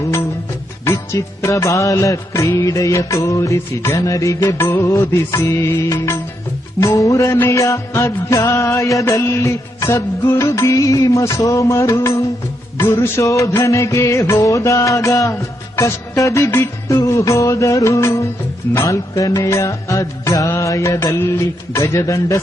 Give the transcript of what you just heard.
ವಿಚಿತ್ರ ಬಾಲ ಕ್ರೀಡೆಯ ತೋರಿಸಿ ಜನರಿಗೆ ಬೋಧಿಸಿ. ಮೂರನೆಯ ಅಧ್ಯಾಯದಲ್ಲಿ ಸದ್ಗುರು ಭೀಮ ಸೋಮರು ಗುರುಶೋಧನೆಗೆ ಹೋದಾಗ ಕಷ್ಟದಿ ಬಿಟ್ಟು ಹೋದರು. ನಾಲ್ಕನೆಯ ಅಧ್ಯಾಯದಲ್ಲಿ ಗಜದಂಡ.